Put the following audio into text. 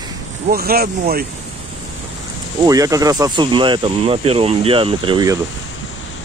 Выходной. О, я как раз отсюда на этом, на первом диаметре уеду.